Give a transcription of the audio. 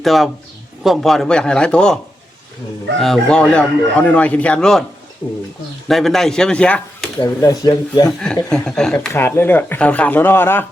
แต่ว่าความพอเดี๋ยวบ่อยากให้หลายตัว เว้าแล้วเอาน้อยๆแข็งๆโลด ได้เป็นได้เสียเป็นเสีย ได้เป็นได้เสียเสียเอาขาดขาดเลยเนอะ ขาดขาดแล้วเนาะนะ